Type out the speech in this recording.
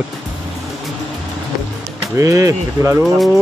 Wih, itu lalu.